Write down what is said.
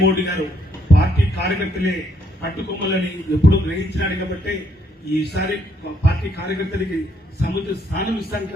మోడీ గారు పార్టీ కార్యకర్తలే పట్టుకొమ్మలని ఎప్పుడూ గ్రహించినాడు కాబట్టి ఈసారి పార్టీ కార్యకర్తలకి సముచిత స్థానం ఇస్తాను.